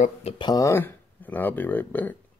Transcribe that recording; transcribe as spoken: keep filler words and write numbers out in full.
Up the pie, and I'll be right back.